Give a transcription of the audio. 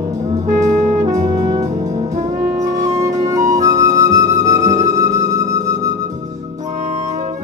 (no speech)